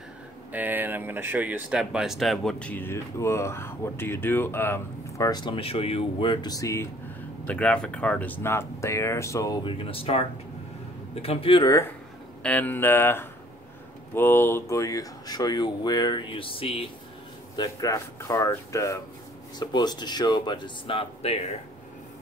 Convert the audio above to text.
And I'm going to show you step by step what do you do. First, let me show you where to see the graphic card is not there. So we're going to start the computer and we'll show you where you see the graphic card supposed to show, but it's not there.